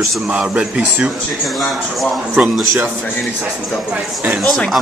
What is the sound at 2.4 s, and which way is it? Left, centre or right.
Speech, centre.